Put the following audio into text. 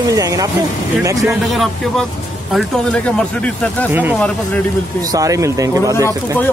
मिल जाएंगे ना आपको मैक्सिमम। अगर आपके पास अल्टो से लेकर मर्सिडीज तक है, सब हमारे पास रेडी मिलते हैं, सारे मिलते हैं इनके पास, देख सकते हैं। कोई।